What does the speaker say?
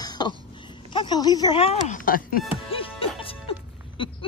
Peppa, leave your hat on.